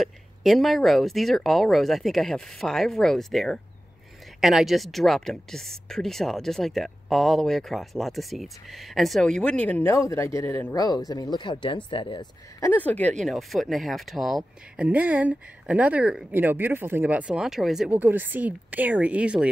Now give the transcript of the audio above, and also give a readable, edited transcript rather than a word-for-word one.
In my rows, these are all rows. I think I have 5 rows there. And I just dropped them, just pretty solid, just like that, all the way across, lots of seeds. And so you wouldn't even know that I did it in rows. I mean, look how dense that is. And this will get, you know, a foot and a half tall. And then another, you know, beautiful thing about cilantro is it will go to seed very easily.